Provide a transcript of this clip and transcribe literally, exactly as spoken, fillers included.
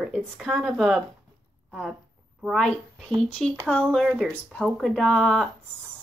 It's kind of a, a bright peachy color. There's polka dots.